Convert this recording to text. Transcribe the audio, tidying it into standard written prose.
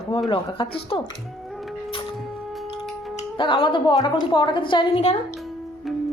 এরকমভাবে লঙ্কা খাচ্ছিস তো? দেখ, আমাদের পরোটা করে, তুই পরোটা খেতে চাইলি কেন?